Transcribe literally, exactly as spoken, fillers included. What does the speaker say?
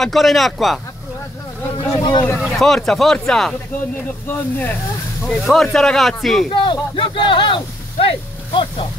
Ancora in acqua. Forza, forza. Forza ragazzi. You go, you go, hey, forza.